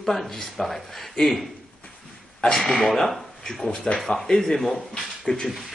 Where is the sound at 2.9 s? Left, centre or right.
Centre.